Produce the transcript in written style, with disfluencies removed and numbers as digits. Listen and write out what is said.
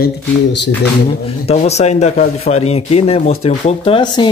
Que você vê melhor, né? Então vou saindo da casa de farinha aqui, né? Mostrei um pouco. Então é assim.